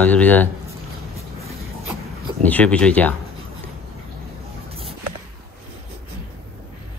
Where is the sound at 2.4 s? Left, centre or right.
Centre.